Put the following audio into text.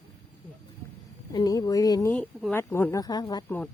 อันนี้บริเวณนี้วัดหมดนะคะ วัดหมด